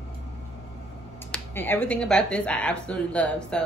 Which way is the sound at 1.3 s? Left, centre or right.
Centre.